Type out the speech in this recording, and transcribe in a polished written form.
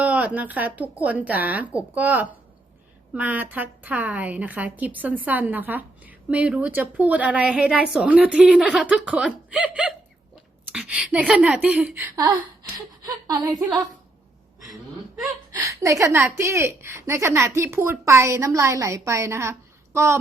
อดนะคะ ทุกคนจ๋ากบก็มาทักทายนะคะ คลิปสั้นๆนะคะ ไม่รู้จะพูดอะไรให้ได้2 นาทีนะคะ ทุกคน ในขณะที่อะอะไรที่รัก ในขณะที่พูดไปน้ำลายไหลไปนะคะ ก็